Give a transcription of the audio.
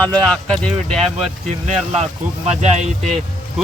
आलोय अक्कादेवी डॅमवर चिरनेरला. खूप मजा आहे इथे. खूप.